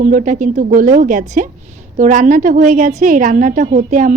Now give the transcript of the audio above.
কুমড়োটা কিন্তু গলেও গেছে। তো রান্নাটা হয়ে গেছে। এই রান্নাটা হতে আমার